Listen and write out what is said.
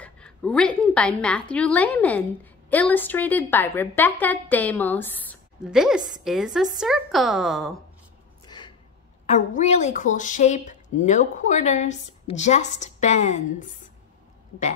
Written by Matthew Lehman, illustrated by Rebecca Demos. This is a circle. A really cool shape, no corners, just bends.